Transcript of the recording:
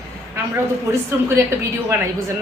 আমরাও তো পরিশ্রম করে একটা ভিডিও বানাই, বুঝেন।